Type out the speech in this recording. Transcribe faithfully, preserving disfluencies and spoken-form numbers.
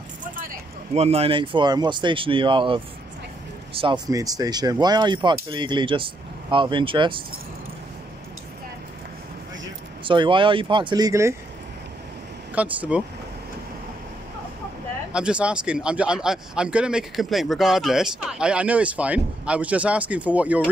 one nine eight four. one nine eight four. And what station are you out of? Southmead. Southmead station. Why are you parked illegally, just out of interest? Yeah. Thank you. Sorry, why are you parked illegally? Constable? Not a problem. I'm just asking. I'm, just, I'm, I'm going to make a complaint regardless. I, I know it's fine. I was just asking for what your